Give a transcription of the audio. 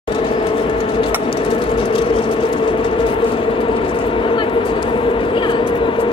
(no speech)